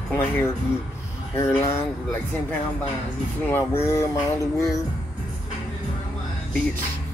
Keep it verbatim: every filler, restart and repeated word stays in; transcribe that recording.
My hair good. Hairline like ten pound lines. You see my wear, my underwear? Bitch.